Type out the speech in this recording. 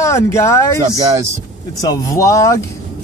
On, guys? What's up, guys? It's a vlog.